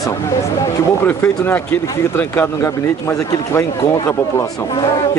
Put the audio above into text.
Que o bom prefeito não é aquele que fica trancado no gabinete, mas aquele que vai em contra a população.